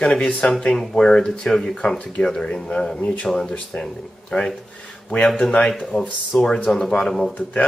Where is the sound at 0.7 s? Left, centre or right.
Centre.